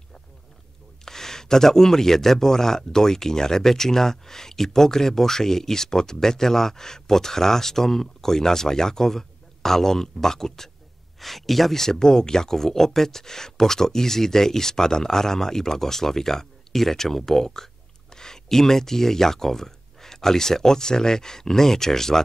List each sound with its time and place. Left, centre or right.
1.0 s speech: centre